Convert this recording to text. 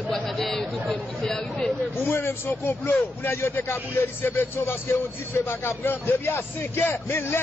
Bwa sa dèyè yo tou pre m dife a rive. Pou mwen menm son konplo pou nèg yo te ka boule lise Petyon paske yon dife pa ka pran depi a 5 è men lè.